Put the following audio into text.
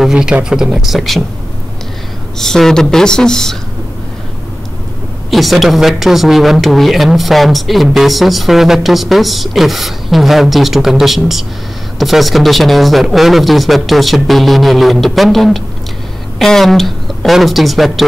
Recap for the next section. So the basis, a set of vectors v1 to vn forms a basis for a vector space if you have these two conditions. The first condition is that all of these vectors should be linearly independent, and all of these vectors